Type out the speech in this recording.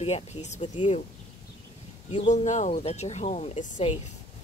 Be at peace with you. You will know that your home is safe.